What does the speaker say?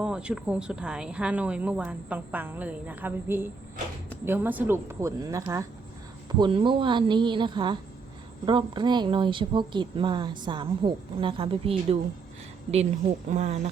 ชุดโค้งสุดท้ายฮานอยเมื่อวานปังๆเลยนะคะพี่ๆ เดี๋ยวมาสรุปผลนะคะ ผลเมื่อวานนี้นะคะ รอบแรกนอยเฉพาะกิจมา 36 นะคะพี่ๆดู เด่น 6 มานะ